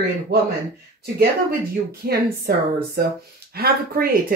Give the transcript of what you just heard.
Woman, together with you Cancers, have created.